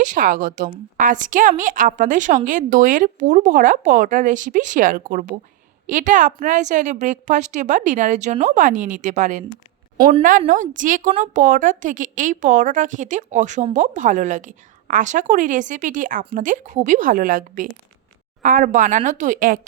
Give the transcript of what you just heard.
স্বাগতম। আজকে আমি আপনাদের সঙ্গে দইয়ের পুর ভরা পরোটার রেসিপি শেয়ার করব। এটা আপনারা চাইলে ব্রেকফাস্টে বা ডিনারের জন্য বানিয়ে নিতে পারেন। অন্যান্য যে কোনো পরোটার থেকে এই পরোটাটা খেতে অসম্ভব ভালো লাগে। আশা করি রেসিপিটি আপনাদের খুবই ভালো লাগবে। আর বানানো তো।